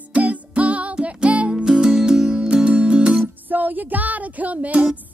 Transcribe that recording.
Is all there is. So you gotta commit.